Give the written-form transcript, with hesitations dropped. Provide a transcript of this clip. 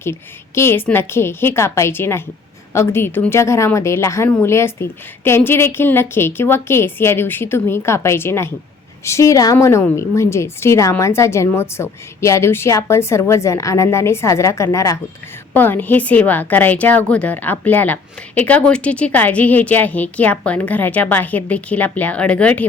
केस नखे हे कापायचे नाही. अगदी तुमच्या घरामध्ये लहान मुले असतील त्यांची देखील नखे किंवा केस या दिवशी तुम्ही कापायचे नाही. श्रीरामनवमी म्हणजे श्रीरामांचा जन्मोत्सव या दिवशी आपण सर्वजण आनंदाने साजरा करणार आहोत. पण हे सेवा करायच्या अगोदर आपल्याला एका गोष्टीची काळजी घ्यायची आहे की आपण घराच्या बाहेर देखील आपल्या अडगळ.